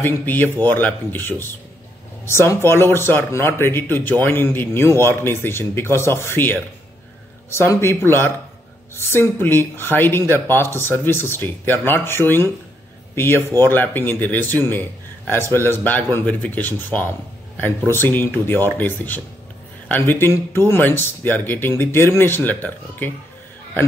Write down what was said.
Having PF overlapping issues. Some followers are not ready to join in the new organization because of fear. Some people are simply hiding their past service history. They are not showing PF overlapping in the resume as well as background verification form and proceeding to the organization. And within 2 months, they are getting the termination letter. Okay. And